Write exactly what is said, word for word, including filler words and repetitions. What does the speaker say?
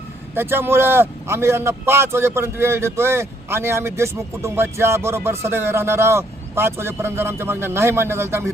त्याच्यामुळं आम्ही यांना पाच वाजेपर्यंत वेळ देतोय आणि आम्ही देशमुख कुटुंबाच्या बरोबर सदैव राहणार आहोत. पाच वाजेपर्यंत जर आमच्या मागण्या नाही मान्य झाल्या तर आम्ही.